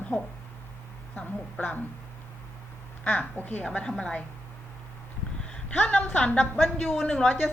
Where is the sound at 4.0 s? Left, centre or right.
Centre.